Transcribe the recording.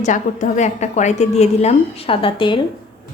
যা করতে হবে, একটা কড়াইতে দিয়ে দিলাম সাদা তেল।